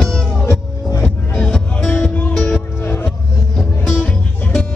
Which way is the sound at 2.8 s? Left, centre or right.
Left.